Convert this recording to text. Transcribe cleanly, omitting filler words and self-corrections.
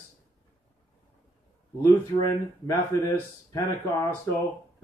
Lutheran, Methodist, Pentecostal.